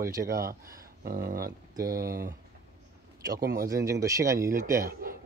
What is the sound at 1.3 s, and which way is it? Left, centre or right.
Speech, right.